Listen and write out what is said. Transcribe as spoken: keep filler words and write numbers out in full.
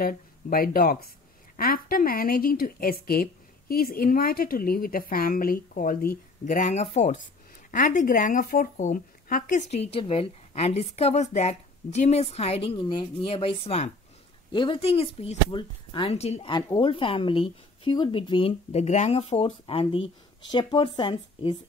By dogs. After managing to escape, he is invited to live with a family called the Grangerfords. At the Grangerford home, Huck is treated well and discovers that Jim is hiding in a nearby swamp. Everything is peaceful until an old family feud between the Grangerfords and the Shepherdsons is